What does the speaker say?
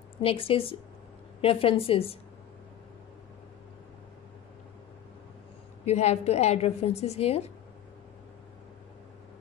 Next is references. You have to add references here.